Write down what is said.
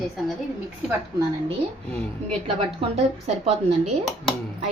చేసాం కదా, ఇది మిక్సీ పట్టుకున్నానండి. ఇంక ఇట్లా పట్టుకుంటే సరిపోతుందండి.